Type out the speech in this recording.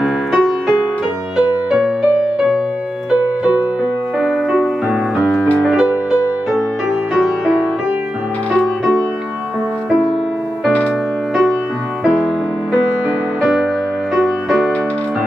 (no speech)